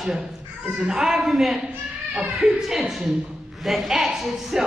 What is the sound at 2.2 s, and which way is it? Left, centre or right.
Speech, centre.